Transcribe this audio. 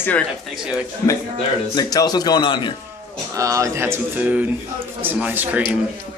Happy Thanksgiving. Nick, There it is. Nick, tell us what's going on here. I had some food, some ice cream.